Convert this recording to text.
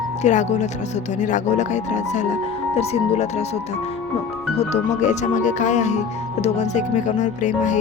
की राघवला त्रास होतो आणि राघवला काही त्रास झाला तर सिंधूला त्रास होतो. मग याच्यामागे काय आहे? तर दोघांचं एकमेकांवर प्रेम आहे.